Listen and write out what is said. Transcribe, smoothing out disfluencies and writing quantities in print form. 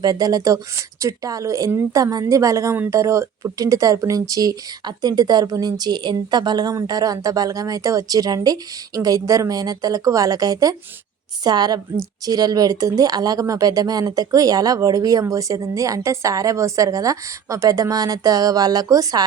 పెద్దలతో చుట్టాలు ఎంతమంది బలగం ఉంటారో, పుట్టింటి తరపు నుంచి అత్తింటి తరపు నుంచి ఎంత బలగం ఉంటారో అంత బలగం అయితే వచ్చిర్రండి. ఇంకా ఇద్దరు మేనత్తలకు వాళ్ళకైతే సార చీరలు పెడుతుంది. అలాగే మా పెద్ద మేనత్తకు ఎలా వడిబియ్యం పోసేది ఉంది అంటే సారే పోస్తారు కదా, మా పెద్ద మేనత్త వాళ్ళకు.